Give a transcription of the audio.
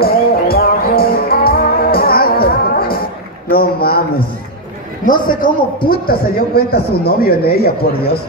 Alto. No mames. No sé cómo puta se dio cuenta su novio en ella, por Dios.